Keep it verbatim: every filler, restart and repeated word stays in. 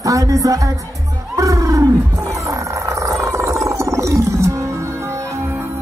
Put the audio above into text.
Time is a X.